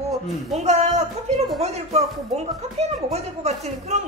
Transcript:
뭔가 커피를 먹어야 될 것 같고 뭔가 카페를 먹어야 될 것 같은 그런.